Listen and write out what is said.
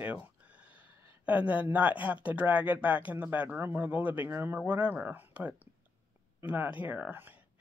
And then not have to drag it back in the bedroom or the living room or whatever, but not here.